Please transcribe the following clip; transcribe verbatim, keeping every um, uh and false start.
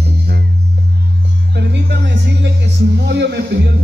Permítame decirle que su novio me pidió el